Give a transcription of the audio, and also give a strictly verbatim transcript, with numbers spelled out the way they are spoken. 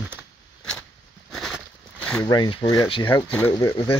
The rain's probably actually helped a little bit with this.